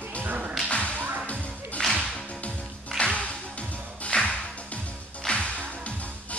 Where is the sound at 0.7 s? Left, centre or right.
Left.